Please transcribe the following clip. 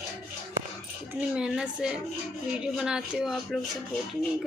इतनी मेहनत से वीडियो बनाते हो, आप लोग सपोर्ट ही नहीं।